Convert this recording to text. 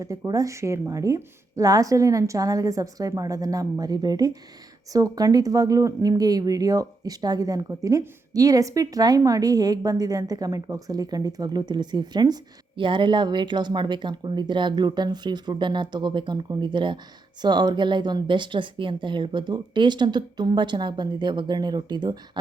ಜೊತೆ ಕೂಡ ಶೇರ್ ಮಾಡಿ. ಲಾಸ್ಟಲ್ಲಿ ನನ್ನ ಚಾನಲ್ಗೆ ಸಬ್ಸ್ಕ್ರೈಬ್ ಮಾಡೋದನ್ನು ಮರಿಬೇಡಿ. ಸೊ ಖಂಡಿತವಾಗ್ಲೂ ನಿಮಗೆ ಈ ವಿಡಿಯೋ ಇಷ್ಟ ಆಗಿದೆ ಅನ್ಕೋತೀನಿ. ಈ ರೆಸಿಪಿ ಟ್ರೈ ಮಾಡಿ ಹೇಗೆ ಬಂದಿದೆ ಅಂತ ಕಮೆಂಟ್ ಬಾಕ್ಸಲ್ಲಿ ಖಂಡಿತವಾಗ್ಲೂ ತಿಳಿಸಿ ಫ್ರೆಂಡ್ಸ್. ಯಾರೆಲ್ಲ ವೆಯ್ಟ್ ಲಾಸ್ ಮಾಡ್ಬೇಕು ಅಂದ್ಕೊಂಡಿದ್ದೀರಾ, ಗ್ಲೂಟನ್ ಫ್ರೀ ಫುಡ್ಡನ್ನು ತೊಗೋಬೇಕು ಅಂದ್ಕೊಂಡಿದ್ದೀರಾ, ಸೊ ಅವ್ರಿಗೆಲ್ಲ ಇದೊಂದು ಬೆಸ್ಟ್ ರೆಸಿಪಿ ಅಂತ ಹೇಳ್ಬೋದು. ಟೇಸ್ಟ್ ಅಂತೂ ತುಂಬ ಚೆನ್ನಾಗಿ ಬಂದಿದೆ ಒಗ್ಗರಣೆ ರೊಟ್ಟಿದು.